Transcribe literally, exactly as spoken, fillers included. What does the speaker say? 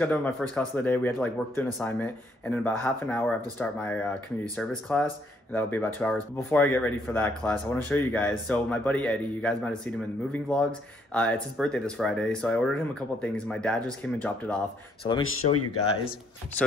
Got done with my first class of the day. We had to like work through an assignment, and in about half an hour I have to start my uh, community service class, and that'll be about two hours. But before I get ready for that class, I wanna show you guys. So my buddy Eddie, you guys might have seen him in the moving vlogs. Uh, it's his birthday this Friday, so I ordered him a couple things. My dad just came and dropped it off. So let me show you guys. So